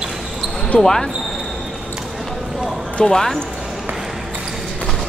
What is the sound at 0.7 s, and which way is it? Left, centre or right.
Speech, centre.